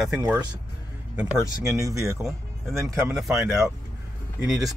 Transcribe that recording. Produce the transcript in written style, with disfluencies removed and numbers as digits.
Nothing worse than purchasing a new vehicle and then coming to find out you need to